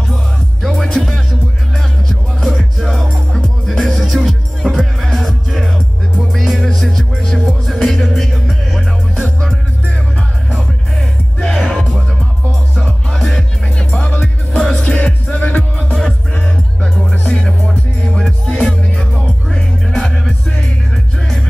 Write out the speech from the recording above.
Was. Going too fast, it wouldn't last, but yo, I couldn't tell. Group homes and institutions, prepare my ass for jail. They put me in a situation forcing me to be a man. When I was just learning to stand without a helping hand. Damn, wasn't my fault, something I did to make your father leave his first kid. 7 doing my first bed. Back on the scene at 14 with a scheme to get more cream than I'd ever seen in a dream.